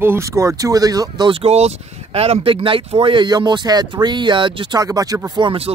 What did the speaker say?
Who scored two of those goals. Adam, big night for you. You almost had three. Just talk about your performance a little.